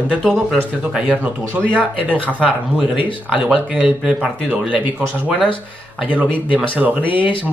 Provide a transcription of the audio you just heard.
Todo, pero es cierto que ayer no tuvo su día. Eden Hazard muy gris, al igual que en el primer partido le vi cosas buenas, ayer lo vi demasiado gris.